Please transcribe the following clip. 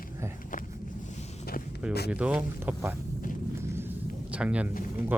네. 그리고 여기도 텃밭 작년과.